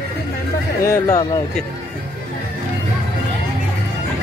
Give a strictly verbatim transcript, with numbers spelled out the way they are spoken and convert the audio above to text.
ए ल ल ओके।